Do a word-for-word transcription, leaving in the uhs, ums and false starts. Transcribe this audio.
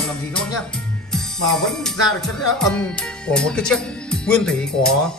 Làm gì các bác nhá, mà vẫn ra được chất âm của một cái chiếc nguyên thủy của.